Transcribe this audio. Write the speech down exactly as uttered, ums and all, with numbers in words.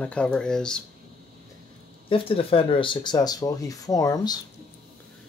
To cover is if the defender is successful, he forms.